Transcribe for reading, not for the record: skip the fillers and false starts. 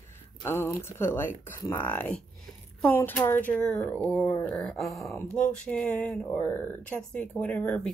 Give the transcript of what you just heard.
To put like my phone charger or lotion or chapstick or whatever.